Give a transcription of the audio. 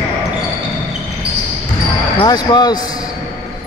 Nice pass.